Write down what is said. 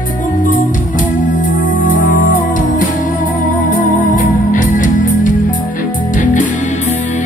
Untukmu.